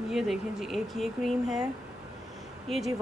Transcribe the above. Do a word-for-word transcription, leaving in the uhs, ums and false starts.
ये देखें जी, एक ये क्रीम है, ये जी।